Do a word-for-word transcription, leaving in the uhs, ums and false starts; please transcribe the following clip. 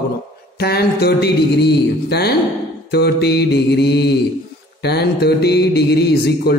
Tan thirty degree, tan thirty degree, tan thirty degree is equal.